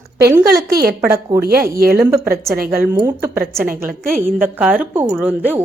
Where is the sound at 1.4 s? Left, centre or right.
Right.